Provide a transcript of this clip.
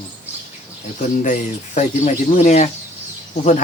ให้เพิ่นได้ใส่ติดไม้ติดมือแหน่ผู้เพิ่น